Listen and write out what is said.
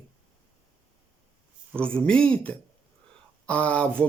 Розумієте? А